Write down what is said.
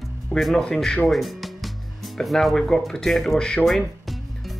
We had nothing showing, but now we've got potatoes showing.